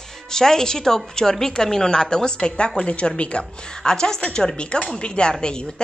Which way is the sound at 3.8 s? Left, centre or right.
Centre.